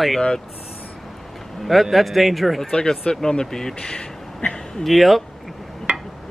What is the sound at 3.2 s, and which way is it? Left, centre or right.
Speech, centre.